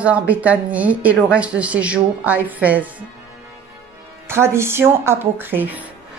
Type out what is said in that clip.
ans à Béthanie et le reste de ses jours à Éphèse. Tradition apocryphe.